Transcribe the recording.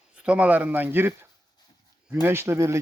Stomalarından girip güneşle birlikte.